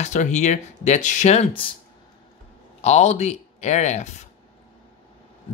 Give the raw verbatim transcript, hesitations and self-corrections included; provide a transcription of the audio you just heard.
Here that shunts all the R F.